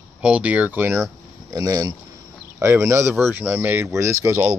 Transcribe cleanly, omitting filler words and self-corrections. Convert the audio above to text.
Hold the air cleaner, and then I have another version I made where this goes all the